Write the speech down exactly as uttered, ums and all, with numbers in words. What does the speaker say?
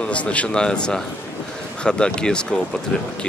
У нас начинается хода Киевского патри...